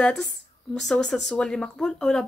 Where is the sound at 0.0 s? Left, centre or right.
Centre.